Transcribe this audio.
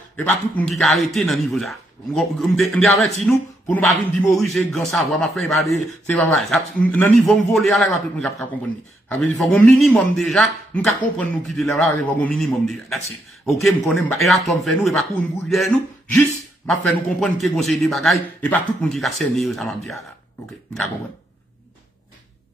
E pa tout moun ki ka rete nan nivo sa. M te avèti nou pou nou pa vin di Maurice se gran savwa m ap fè, e pa de, se pa bagay sa. Nan nivo m vole a la, e pa tout moun k ap ka konprann li. Sa vle di fòk gon minimòm deja, m ka konprann nou kite la, la, fòk gon minimòm deja. That's it. Ok, m konnen m pa, e pa tò m fè nou, e pa kouri m kouri dèyè nou. Jis, m ap fè nou konprann ke gon seri de bagay, e pa tout moun ki ka sène yo sa m ap di a la. Ok, m ka konprann.